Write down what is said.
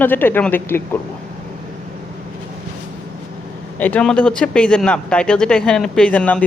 যেটা, এটার মধ্যে ক্লিক করব। এটার মধ্যে হচ্ছে পেজের নাম, টাইটেল যেটা, এখানে পেজের নাম।